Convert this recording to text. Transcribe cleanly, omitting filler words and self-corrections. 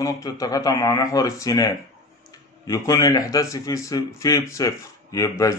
نقطة تقاطع مع محور السينات، يكون الإحداث فيه بصفر، يبقى.